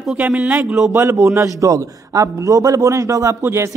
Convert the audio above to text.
आपको क्या मिलना है, global bonus dog. आप global bonus dog आपको जैसे